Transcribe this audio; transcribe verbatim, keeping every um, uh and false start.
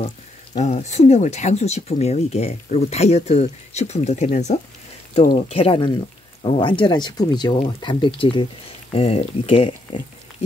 어, 수명을 장수식품이에요, 이게. 그리고 다이어트 식품도 되면서 또 계란은 어, 완전한 식품이죠. 단백질, 에, 이게.